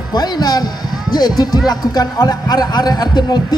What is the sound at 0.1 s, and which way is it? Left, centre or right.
Speech, left.